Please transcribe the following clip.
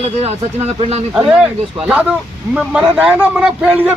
సచ్చినాక పెళ్ళాన్ని అరే చేసుకోవాలా? కాదు, మన నాయన మన పెళ్లి.